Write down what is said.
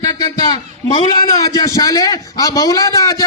ಇರ್ತಕ್ಕಂಥ ಮೌಲಾನಾ ಆಜಾದ್ ಶಾಲೆ, ಆ ಮೌಲಾನಾ ಆಜಾದ್.